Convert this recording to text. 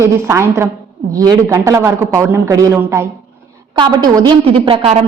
తేదీ సాయంత్రం 7 గంటల వరకు పౌర్ణమి గడియలు ఉంటాయి. కాబట్టి ఉదయం తిథి ప్రకారం.